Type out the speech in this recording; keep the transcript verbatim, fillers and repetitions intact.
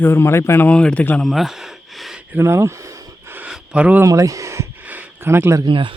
இது ஒரு மலை பயணமாகவும் எடுத்துக்கலாம் நம்ம. இருந்தாலும் பர்வதமலை கணக்கில் இருக்குங்க.